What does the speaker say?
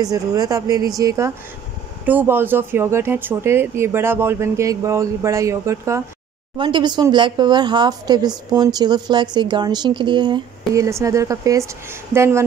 ज़रूरत आप ले लीजिएगा। 2 bowls of yogurt हैं छोटे, ये बड़ा बाउल बन गया, एक बाउल बड़ा योगर्ट का। 1 tablespoon black pepper, half tablespoon chilli flakes एक गार्निशिंग के लिए है। ये लहसुन अदरक का पेस्ट, then 1।